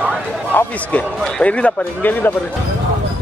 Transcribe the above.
ஆஃபீஸ்க்கு. இப்போ இருக்குதா பாரு, இங்கே இருக்குதா பாரு.